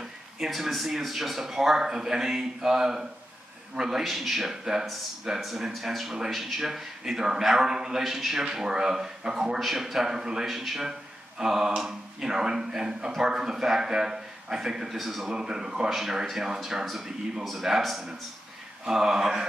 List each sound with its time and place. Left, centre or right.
0.5 s speech: centre
4.0 s speech: centre
9.6 s speech: centre
10.4 s speech: centre
15.2 s speech: centre